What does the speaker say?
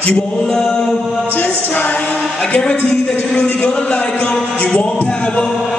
You want love? Just try. I guarantee that you're really gonna like 'em. You want power?